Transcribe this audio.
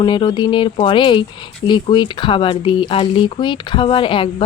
15 দিনের পরেই লিকুইড খাবার দিই। আর লিকুইড খাবার একবার।